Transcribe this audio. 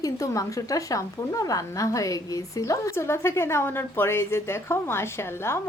কিন্তু মাংসটা সম্পূর্ণ রান্না হয়ে গিয়েছিল। চুলা থেকে নামানোর পরে এই যে দেখো মাশাআল্লাহ।